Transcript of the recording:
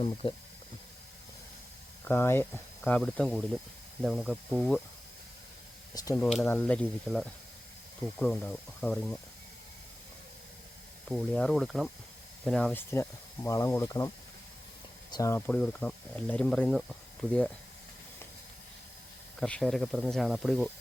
നമുക്ക് കാപിടുത്തം കൂടുതലും നമുക്ക് പൂവ് ഇഷ്ടം പോലെ നല്ല രീതിക്കുള്ള പൂക്കളും ഉണ്ടാവും. ഫ്ലവറിങ്. പുളിയാറ് കൊടുക്കണം, പിന്നെ ആവശ്യത്തിന് വളം കൊടുക്കണം, ചാണകപ്പൊടി കൊടുക്കണം. എല്ലാവരും പറയുന്നു, പുതിയ കർഷകരൊക്കെ പറയുന്ന ചാണകപ്പൊടി.